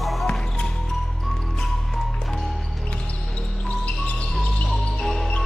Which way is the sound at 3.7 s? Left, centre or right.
Left.